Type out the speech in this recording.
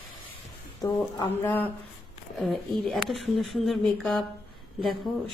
তো আমরা এই এত সুন্দর সুন্দর মেকআপ দেখো।